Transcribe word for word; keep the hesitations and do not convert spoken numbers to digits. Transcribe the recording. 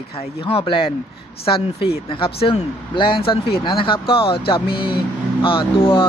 ไข่ยี่ห้อแบรนด์ Sunfeed นะครับซึ่งแบรนด์ Sunfeed นั้นนะครับก็จะมีตัว